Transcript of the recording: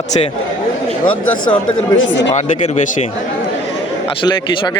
যাচ্ছে। রদ যাচ্ছে অর্ধেকের বেশি। অর্ধেকের বেশি। আসলে কৃষকের।